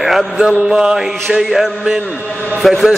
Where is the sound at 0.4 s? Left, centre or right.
Centre.